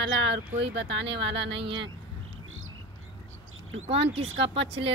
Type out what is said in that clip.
वाला और कोई बताने वाला नहीं है। कौन किसका पक्ष ले।